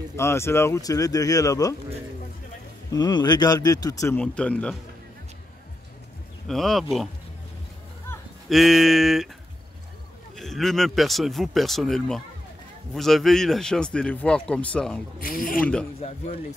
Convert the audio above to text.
Ah, c'est la route, c'est là derrière là-bas. Regardez toutes ces montagnes-là. Ah bon. Et lui-même, vous personnellement, vous avez eu la chance de les voir comme ça, en Nkunda. Nous avions.